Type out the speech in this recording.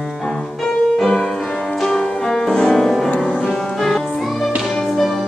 (no speech)